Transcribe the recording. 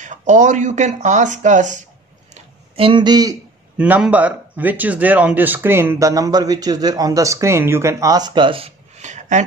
Or you can ask us in the number which is there on the screen, the number which is there on the screen, you can ask us. And